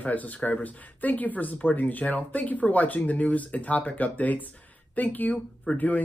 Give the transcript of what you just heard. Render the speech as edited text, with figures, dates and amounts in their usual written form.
Subscribers. Thank you for supporting the channel. Thank you for watching the news and topic updates. Thank you for doing